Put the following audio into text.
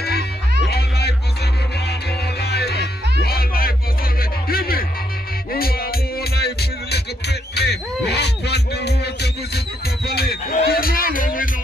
One life for seven, one more life. One life for seven. Hear me? We want more life with a little bit me. Walk on the road to we see properly. You know what we know.